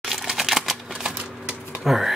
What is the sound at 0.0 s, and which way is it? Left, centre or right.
Typewriter, centre.